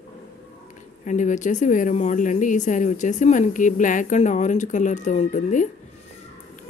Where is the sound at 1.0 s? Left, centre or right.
Left.